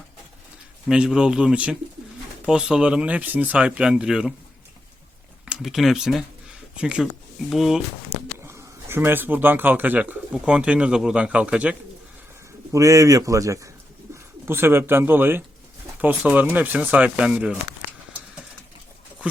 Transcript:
Mecbur olduğum için postalarımın hepsini sahiplendiriyorum. Bütün hepsini. Çünkü bu kümes buradan kalkacak. Bu konteyner de buradan kalkacak. Buraya ev yapılacak. Bu sebepten dolayı postalarımın hepsini sahiplendiriyorum.